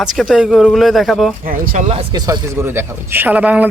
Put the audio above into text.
আজকে তো এই গরুগুলোই দেখাবো। হ্যাঁ ইনশাল্লাহ আজকে 6 পিস গরু দেখাবো। সারা বাংলাদেশ।